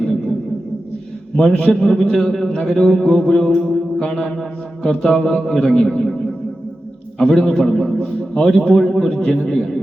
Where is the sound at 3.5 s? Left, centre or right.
Centre.